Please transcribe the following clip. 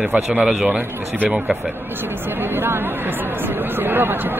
Ne faccia una ragione e si beva un caffè. Dice che si arriveranno, se l'Europa accetterà.